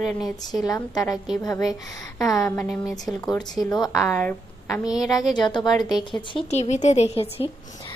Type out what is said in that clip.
নিচ্ছিলাম তারা কিভাবে মানে মিছিল করছিল। আর আমি এর আগে যতবার দেখেছি, টিভিতে দেখেছি।